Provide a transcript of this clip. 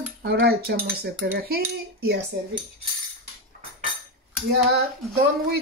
Ahora echamos el perejil y a servir. We are done with.